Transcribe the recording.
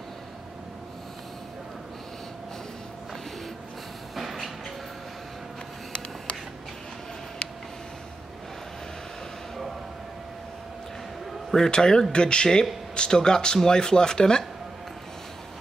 Rear tire, good shape. Still got some life left in it.